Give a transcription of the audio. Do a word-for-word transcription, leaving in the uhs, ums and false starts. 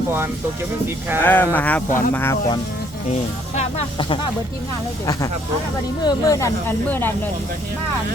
ปอนโตเกียวมิวสิกครับ เออมหาปอนมหาปอนนี่ มามามาเบิดทีมงานเลยจ้ะ ครับผม แล้ววันนี้มือมือนั่นอันมือนั่นเลยมา